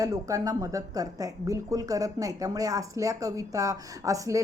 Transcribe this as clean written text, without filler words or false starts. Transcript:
लोकांना मदत करताय? बिलकुल करत नाही. त्यामुळे असल्या कविता, असले.